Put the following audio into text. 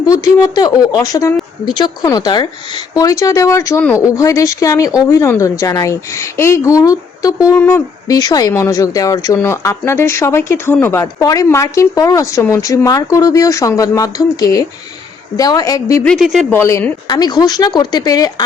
বুদ্ধিমত্তা ও অসাধারণ বিচক্ষণতার পরিচয় দেওয়ার জন্য উভয় দেশকে আমি অভিনন্দন জানাই। এই গুরুত্বপূর্ণ বিষয়ে মনোযোগ দেওয়ার জন্য আপনাদের সবাইকে ধন্যবাদ। পরে মার্কিন পররাষ্ট্রমন্ত্রী মার্কো রুবিও সংবাদ মাধ্যমকে দেওয়া এক বিবৃতিতে বলেন, আমি ঘোষণা করতে পেরে